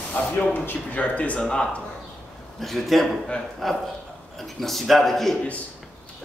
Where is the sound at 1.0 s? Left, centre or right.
Left.